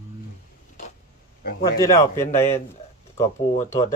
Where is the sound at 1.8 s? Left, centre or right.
Centre.